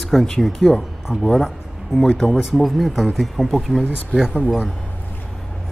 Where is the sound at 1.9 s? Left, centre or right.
Centre.